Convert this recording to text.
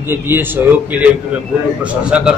के दिए सहयोग के लिए उनकी मैं पूर्ण प्रशंसा करता।